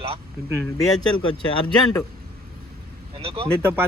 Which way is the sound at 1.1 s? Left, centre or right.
Centre.